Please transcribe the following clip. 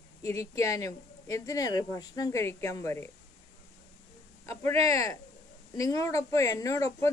ഇരിക്കാനും എന്തിനേറെ ഭക്ഷണം കഴിക്കാൻ വരെ. അപ്പോഴേ നിങ്ങളോടൊപ്പം എന്നോടൊപ്പം.